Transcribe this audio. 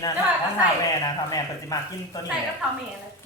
นะ ของเฒ่าแม่นะ เฒ่าแม่เพิ่นสิมักกินตัวนี้ ใส่กับเฒ่าแม่นะ